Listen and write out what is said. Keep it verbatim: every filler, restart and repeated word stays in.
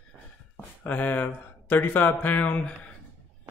I have thirty-five pound.